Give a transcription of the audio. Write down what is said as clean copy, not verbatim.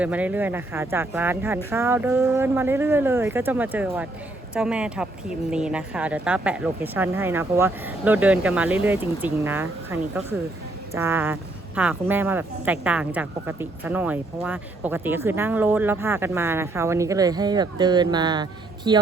ดินมาเรื่อยๆนะคะ จากร้านทานข้าวเดินมาเรื่อยๆเลย ก็จะมาเจอวัดเจ้าแม่ทับทิมนี้นะคะเดี๋ยวต้าแปะ location ให้นะ เพราะว่าเราเดินกันมาเรื่อยๆจริง ๆ นะ ครั้งนี้ก็คือจะพาคุณแม่มาแบบแตกต่างจากปกติซะหน่อย เพราะว่าปกติก็คือนั่งรถแล้วพากันมานะคะ วันนี้ก็เลยให้แบบเดินมาเที่ยว